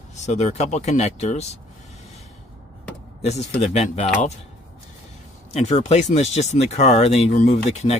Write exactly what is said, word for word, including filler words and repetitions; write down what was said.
So there are a couple connectors. This is for the vent valve. And for replacing this just in the car, then you remove the connector.